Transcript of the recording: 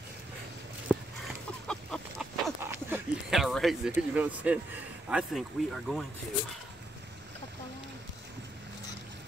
Yeah, right there, you know what I'm saying? I think we are going to cut that off.